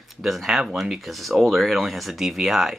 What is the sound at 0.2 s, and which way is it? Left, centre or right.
Speech, centre.